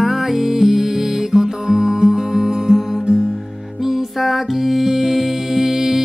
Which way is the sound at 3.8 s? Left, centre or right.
Centre.